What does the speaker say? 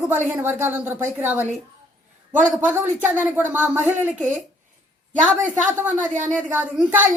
బలహీన వర్గాలందరూ పైకి రావాలి. వాళ్ళకి పదవులు ఇచ్చేదానికి కూడా మా మహిళలకి 50% అన్నది అనేది కాదు, ఇంకా.